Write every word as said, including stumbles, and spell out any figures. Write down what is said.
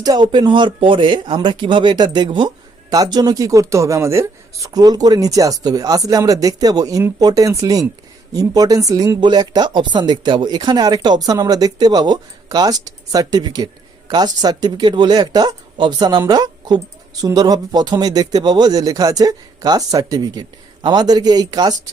এটা ওপেন হওয়ার পরে আমরা কিভাবে এটা দেখব, তার জন্য কি করতে হবে, আমাদের স্ক্রোল করে নিচে আসতে হবে। আসলে আমরা দেখতে পাবো importance link, importance link বলে একটা অপশান দেখতে পাবো। এখানে আরেকটা অপশান আমরা দেখতে পাবো caste certificate. Caste certificate বলে একটা অপশান আমরা খুব সুন্দরভাবে প্রথমেই দেখতে পাবো যে লেখা আছে কাস্ট সার্টিফিকেট। আমাদেরকে এই কাস্ট